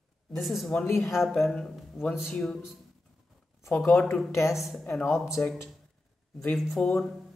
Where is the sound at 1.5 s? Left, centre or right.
Centre.